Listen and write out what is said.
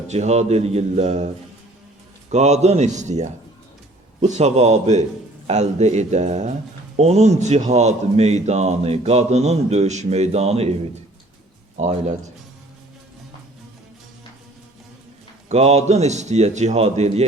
Cihad eləyirlər. Qadın istəyə bu savabı əldə edə, onun cihad meydanı, qadının döyüş meydanı evidir, ailədir. Qadın istəyə cihad eləyə.